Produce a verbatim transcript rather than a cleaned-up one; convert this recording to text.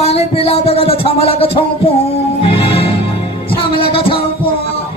पानी पिला देगा तो छमला का छौपो, छमला का छौपो।